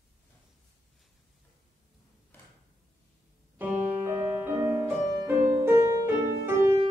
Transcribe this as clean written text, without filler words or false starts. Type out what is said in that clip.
(no speech)